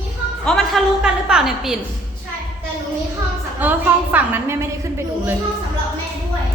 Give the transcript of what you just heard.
อ๋อ มันทะลุกันหรือเปล่าเนี่ยปิ่น ใช่ แต่หนูมีห้องสำหรับ เออ ห้องฝั่งนั้นแม่ไม่ได้ขึ้นไปดูเลย หนูมีห้องสำหรับแม่ด้วย